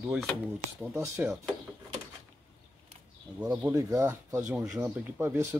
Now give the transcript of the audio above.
2 volts, então tá certo. Agora eu vou ligar, fazer um jump aqui para ver se